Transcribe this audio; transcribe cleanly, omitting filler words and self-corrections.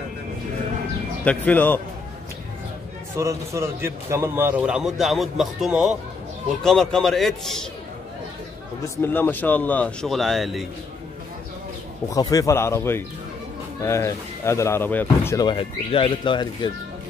تكفيل اهو. السولر ده سولر جيب كمان مرة، والعمود ده عمود مختوم اهو، والكمر كمر اتش. وبسم الله ما شاء الله شغل عالي وخفيفة العربية. اهي ادي العربية بتمشي لواحد، ارجعي بيت لواحد كده.